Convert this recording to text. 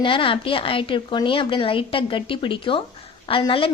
நேரம் அப்படியே ஆகிட்டு இருக்கோன்னே அப்படியே லைட்டாக கட்டி பிடிக்கும். அதனால.